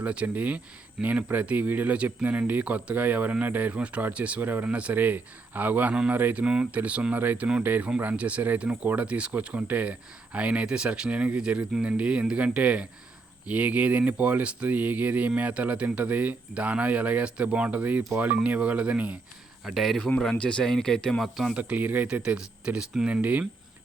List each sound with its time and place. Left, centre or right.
0.0 s speech: centre
5.9 s speech: centre
6.1 s speech: right
6.4 s speech: centre
19.6 s speech: centre
21.5 s speech: centre